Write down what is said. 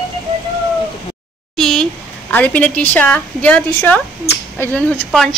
আৰু এইপিনে টিচা, দিয়া টিচা, এজনী হৈছে।